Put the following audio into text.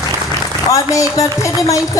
और मैं एक बार फिर रिमाइंड।